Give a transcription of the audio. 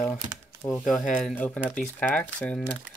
We'll go ahead and open up these packs and